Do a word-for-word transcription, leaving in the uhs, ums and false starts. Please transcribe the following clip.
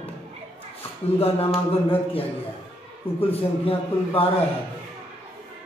उनका नामांकन रद्द किया गया। कुल संख्या कुल बारह है।